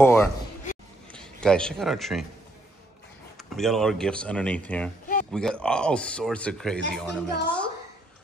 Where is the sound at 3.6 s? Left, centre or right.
Centre.